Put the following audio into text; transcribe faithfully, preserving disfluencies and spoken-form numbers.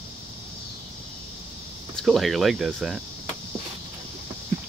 It's cool how your leg does that.